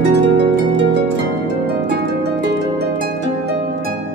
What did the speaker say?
(no speech)